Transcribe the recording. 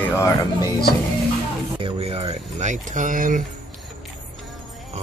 They are amazing. Here we are at nighttime.